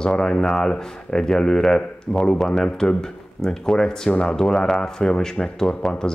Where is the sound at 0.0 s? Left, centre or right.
Centre.